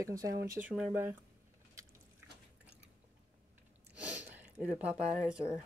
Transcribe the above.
Chicken sandwiches from everybody. Either Popeyes or